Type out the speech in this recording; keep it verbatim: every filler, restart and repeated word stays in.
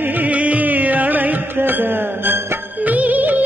அணைத்ததா? நீ.